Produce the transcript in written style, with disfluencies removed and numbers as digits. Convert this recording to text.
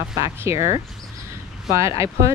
Back here, but I put